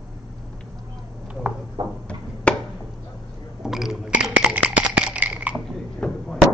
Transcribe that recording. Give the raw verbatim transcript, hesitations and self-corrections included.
Oh, I really like the four. Okay, take the point.